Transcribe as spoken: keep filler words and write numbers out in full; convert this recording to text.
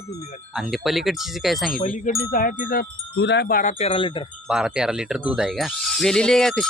दूध निघाले. आणि ते पलीकडची काय सांगितली? पलीकडलीच आहे, तिचं दूध आहे बारा तेरा लिटर. बारा तेरा लिटर दूध आहे का? वेलेली आहे का कशी?